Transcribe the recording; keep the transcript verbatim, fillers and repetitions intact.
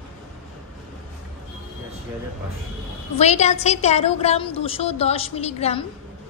ছিয়াশি হাজার পাঁচশো। ওয়েট আছে তেরো গ্রাম দুশো দশ মিলিগ্রাম।